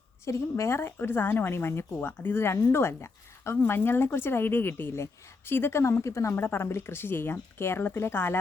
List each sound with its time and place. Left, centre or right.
0.3 s speech: left